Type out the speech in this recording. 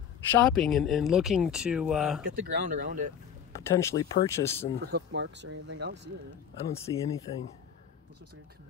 Shopping and looking to get the ground around it. Potentially purchase and for hoof marks or anything. I don't see anything. I don't see anything. This looks like a